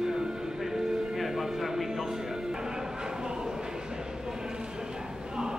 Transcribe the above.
Yeah, by the time we got here.